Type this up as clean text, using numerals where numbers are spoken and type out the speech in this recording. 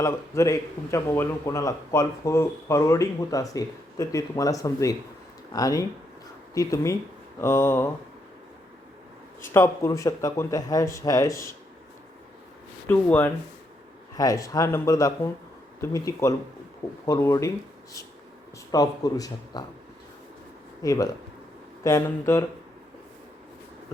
जर एक तुमच्या मोबाईलवरून कोणाला कॉल फॉरवर्डिंग होत असेल तर ते तुम्हाला समजेल आणि ती तुम्ही स्टॉप करू शकता. कोणत्या ##21# हा नंबर दाखवून तुम्ही ती call forwarding stop करू शकता. हे बघा, त्यानंतर.